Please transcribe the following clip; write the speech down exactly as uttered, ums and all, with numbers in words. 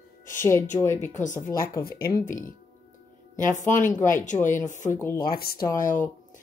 Shared joy because of lack of envy. Now, finding great joy in a frugal lifestyle.